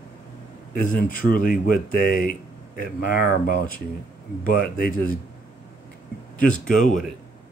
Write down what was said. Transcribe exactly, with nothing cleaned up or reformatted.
Isn't truly what they admire about you, but they just, just go with it.